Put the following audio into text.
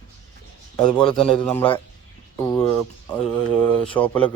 അതുപോലെ തന്നെ ഇത് നമ്മളെ ഷോപ്പിലൊക്കെ.